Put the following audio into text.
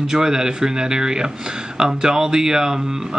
Enjoy that if you're in that area. To all the